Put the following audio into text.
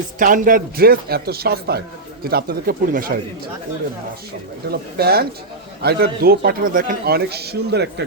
Standard dress এত সস্তায়, যেটা আপনাদেরকে পূর্ণিমা শাড়ি দিচ্ছে। ওরে মাশাআল্লাহ, এটা হলো প্যান্ট আর এটা দোপাট্টাটা দেখেন অনেক সুন্দর একটা।